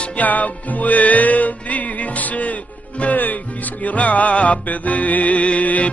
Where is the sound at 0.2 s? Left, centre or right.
Left.